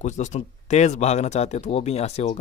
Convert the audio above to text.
कुछ दोस्तों तेज़ भागना चाहते हो तो वो भी यहाँ से होगा।